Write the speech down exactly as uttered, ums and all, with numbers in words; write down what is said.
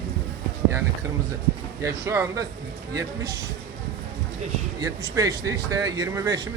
Yani kırmızı. Ya şu anda yetmiş yetmiş beşti işte yirmi beşimiz.